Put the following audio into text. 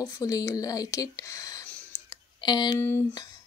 Hopefully you like it. And